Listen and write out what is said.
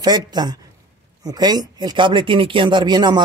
Perfecta. Ok, el cable tiene que andar bien amarrado.